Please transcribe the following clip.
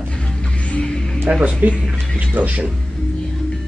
That was a big explosion. Yeah.